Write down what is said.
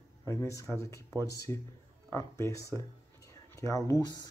Mas nesse caso aqui pode ser a peça que é a luz.